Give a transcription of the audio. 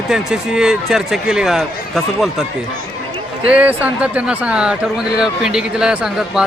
त्यांच्याशी चर्चा केली का? कसं बोलतात ते? ते सांगतात, त्यांना ठरवून दिलेलं पेंडी कितीला सांगतात, 5.